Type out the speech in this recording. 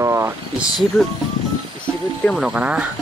石部って読むのかな。